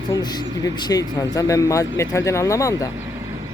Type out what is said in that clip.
Yapılmış gibi bir şey sanırsam. Ben metalden anlamam da.